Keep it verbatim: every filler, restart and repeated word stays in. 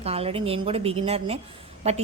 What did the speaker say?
Already నేను కూడా బిగినర్నే, but.